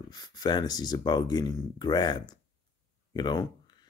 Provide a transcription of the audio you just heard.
Fantasies about getting grabbed, you know?